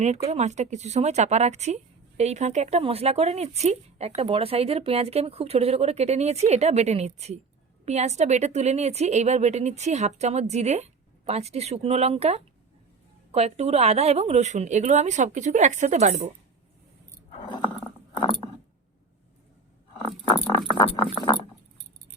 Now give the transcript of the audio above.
Marinate করে মাছটা কিছু সময় চাপা রাখছি। এই ফাঁকে একটা মশলা করে নিচ্ছি। একটা বড় সাইজের পেঁয়াজকে আমি খুব ছোটো ছোটো করে কেটে নিয়েছি, এটা বেটে নিচ্ছি। পেঁয়াজটা বেটে তুলে নিয়েছি। এইবার বেটে নিচ্ছি হাফ চামচ জিরে, 5টি শুকনো লঙ্কা, কয়েক টুকরো আদা এবং রসুন। এগুলো আমি সব কিছুকে একসাথে বাটবো।